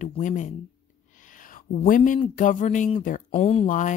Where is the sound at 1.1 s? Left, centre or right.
Left.